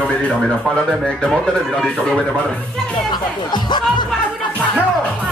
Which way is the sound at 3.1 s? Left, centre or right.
Left.